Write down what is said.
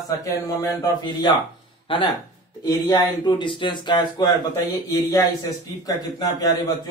Second moment of area, है ना, area into distance का स्क्वायर। बताइए एरिया इस स्ट्रिप का कितना प्यारे बच्चों?